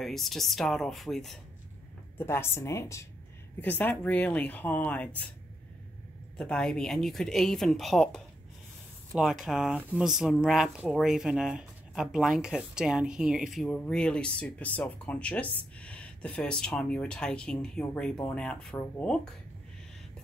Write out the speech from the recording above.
Is to start off with the bassinet, because that really hides the baby, and you could even pop like a muslin wrap or even a blanket down here if you were really super self-conscious the first time you were taking your reborn out for a walk. But